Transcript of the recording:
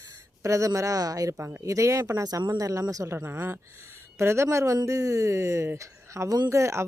பிரதமராக ஆயிருப்பாங்க. இதை ஏன் இப்போ நான் சம்மந்தம் இல்லாமல் சொல்கிறேன்னா, பிரதமர் வந்து அவங்க.